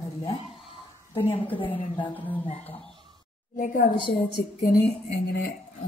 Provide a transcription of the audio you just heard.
ഇല്ല. അപ്പം ഇനി നമുക്കിതെങ്ങനെ ഉണ്ടാക്കുന്നത് നോക്കാം. ഇതിലേക്ക് ആവശ്യമായ ചിക്കന് എങ്ങനെ